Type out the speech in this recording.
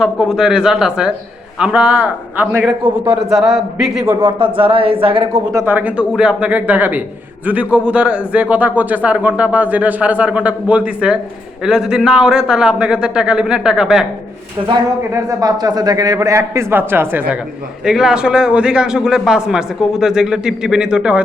সব কবুতরের রেজাল্ট আছে। আমরা আপনাকে কবুতর যারা বিক্রি করবে, অর্থাৎ যারা এই জায়গার কবুতর, তারা কিন্তু উড়ে আপনাকে দেখাবে। যদি কবুতর যে কথা করছে 4 ঘন্টা বা যেটা 4.5 ঘন্টা বলতিছে, এটা যদি না ওড়ে তাহলে আপনাকে তো টাকা নেবেন না, টাকা ব্যাক। তো যাই হোক, এটার যে বাচ্চা আছে দেখেন, এরপরে এক পিস বাচ্চা আছে এই জায়গা। এগুলো আসলে অধিকাংশগুলো বাস মারছে কবুতর, যেগুলো টিপ টিপে নিতে ওটা।